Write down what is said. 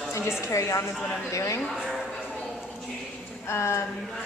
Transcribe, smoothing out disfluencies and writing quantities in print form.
And just carry on with what I'm doing.